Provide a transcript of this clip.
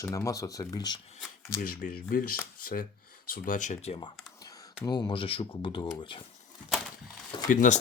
На масу це більш, більш, більш, більш, це судача тема. Ну, може, щуку буду ловити. Під.